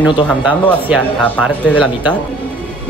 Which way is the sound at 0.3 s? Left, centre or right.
Centre.